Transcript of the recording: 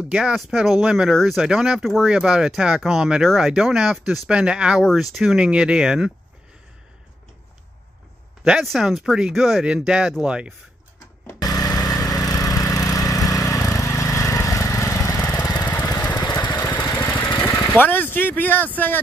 Gas pedal limiters. I don't have to worry about a tachometer. I don't have to spend hours tuning it in. That sounds pretty good in dad life. What does GPS say a